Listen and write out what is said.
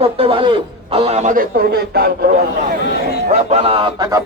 করতে পারি। আল্লাহ আমাদের তৌফিক দান করুন। রব্বানা।